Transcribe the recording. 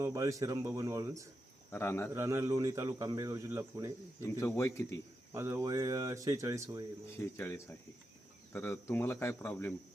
बाळशीराम बबन वाळुंज. राहणार? राहणार लोणी, तालुका आंबेगाव, जिल्हा पुणे. तुमचं वय किती? माझं वय 46 वय आहे. 46 आहे. तर तुम्हाला काय प्रॉब्लेम?